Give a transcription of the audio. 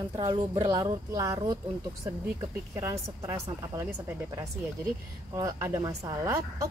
Terlalu berlarut-larut untuk sedih, kepikiran, stres, apalagi sampai depresi ya. Jadi kalau ada masalah,